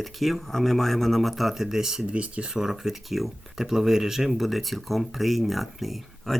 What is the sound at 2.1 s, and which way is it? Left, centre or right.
Speech, right.